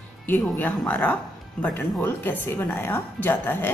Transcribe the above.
ये हो गया हमारा बटन होल कैसे बनाया जाता है।